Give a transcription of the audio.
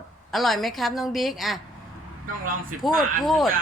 อร่อยไหมครับน้องบิ๊กอ่ะ ต้องลอง15 พูดพูด